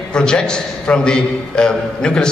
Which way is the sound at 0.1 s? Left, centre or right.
Centre.